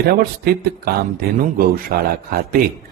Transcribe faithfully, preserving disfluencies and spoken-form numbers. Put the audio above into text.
વેરાવળ સ્થિત કામધેનુ ગૌશાળા ખાતે.